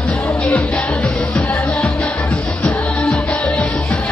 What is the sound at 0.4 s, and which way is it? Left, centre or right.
Music, centre.